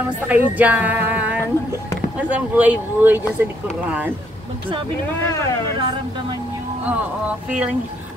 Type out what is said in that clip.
Kamusta kayo dyan? Kamusta ang buhay-buhay dyan sa likuran? Magsabi naman kayo kung ano nararamdaman niyo. Oo, feeling.